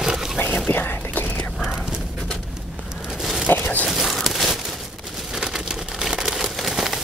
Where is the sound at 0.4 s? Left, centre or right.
Left.